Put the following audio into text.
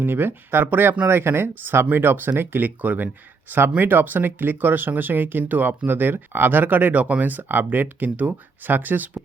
নেবে। তারপরে আপনারা এখানে সাবমিট অপশানে ক্লিক করবেন। সাবমিট অপশানে ক্লিক করার সঙ্গে সঙ্গে কিন্তু আপনাদের আধার কার্ডের ডকুমেন্টস আপডেট কিন্তু সাকসেসফুল।